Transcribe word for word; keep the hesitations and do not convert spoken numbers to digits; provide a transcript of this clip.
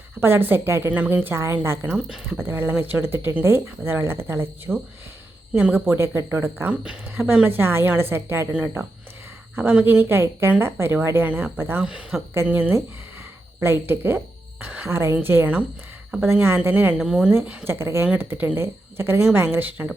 അപ്പോൾ അതവിടെ സെറ്റായിട്ടുണ്ട്. നമുക്കിനി ചായ ഉണ്ടാക്കണം. അപ്പോൾ അത് വെള്ളം വെച്ച് കൊടുത്തിട്ടുണ്ട്. അപ്പോൾ അത് വെള്ളമൊക്കെ തിളച്ചു. ഇനി നമുക്ക് പൊടിയൊക്കെ ഇട്ട് കൊടുക്കാം. അപ്പോൾ നമ്മൾ ചായ അവിടെ സെറ്റായിട്ടുണ്ട് കേട്ടോ. അപ്പോൾ നമുക്കിനി കഴിക്കേണ്ട പരിപാടിയാണ്. അപ്പോൾ അതാ ഒക്കെ ഇനി ഒന്ന് പ്ലേറ്റിക്ക് അറേഞ്ച് ചെയ്യണം. അപ്പോൾ അത് ഞാൻ തന്നെ രണ്ട് മൂന്ന് ചക്കരക്കിഴങ്ങ് എടുത്തിട്ടുണ്ട്. ചക്കരക്കിഴങ്ങ് ഭയങ്കര ഇഷ്ടമാണ്.